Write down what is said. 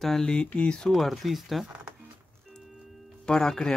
Stan Lee y su artista para crear.